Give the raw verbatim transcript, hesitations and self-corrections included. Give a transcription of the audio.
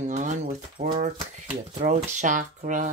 On with work, your throat chakra.